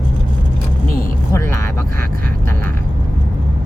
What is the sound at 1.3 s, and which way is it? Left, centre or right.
Speech, centre.